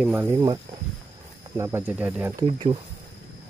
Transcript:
55. Kenapa jadi ada yang 7?